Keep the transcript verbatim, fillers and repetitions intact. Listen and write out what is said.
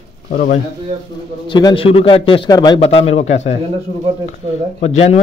करो भाई चिकन शुरू कर, टेस्ट कर भाई, बता मेरे को कैसा है। চিকেনটা শুরু কর, টেস্ট করে দেখ। और जेन्युइन।